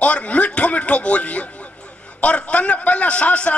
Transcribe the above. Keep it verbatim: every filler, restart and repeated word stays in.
और मीठो मीठो बोलिए। और तन पहले सासरा।